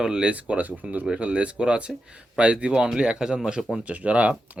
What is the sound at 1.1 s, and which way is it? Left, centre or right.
Speech, right.